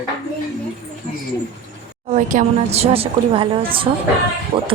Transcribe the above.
সবাই কেমন আছো? আশা করি ভালো আছো।